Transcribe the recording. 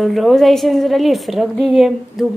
रोज ऐसे रली फिर रख दीजिए धूप।